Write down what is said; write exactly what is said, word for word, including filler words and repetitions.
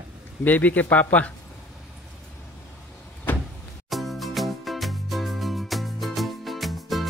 Baby के पापा।